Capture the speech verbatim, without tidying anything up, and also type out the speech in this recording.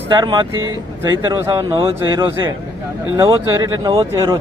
વિસ્તારમાંથી ચૈતર વસાવા નવો ચહેરો છે. નવો ચહેરો એટલે નવો ચહેરો.